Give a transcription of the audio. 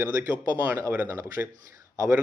ജനതയ്ക്കൊപ്പമാണ് അവരെന്നാണ്. പക്ഷേ അവർ.